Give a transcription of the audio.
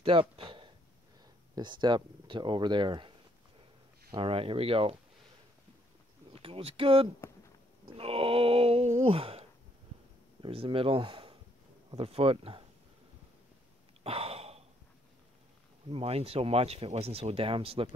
Step, this step to over there. All right, here we go. Goes good. No. There's the middle. Other foot. Oh, wouldn't mind so much if it wasn't so damn slippery.